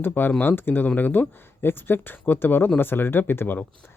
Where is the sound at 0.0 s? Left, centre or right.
Left.